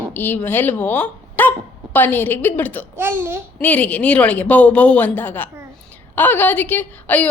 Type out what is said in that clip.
ಈ ಎಲುಬು ಟಪ್ಪ ನೀರಿಗೆ ಬಿದ್ದುಬಿಡ್ತು. ಎಲ್ಲಿ? ನೀರಿಗೆ, ನೀರೊಳಗೆ ಬೌ ಬೌ ಅಂದಾಗ. ಆಗ ಅದಕ್ಕೆ ಅಯ್ಯೋ.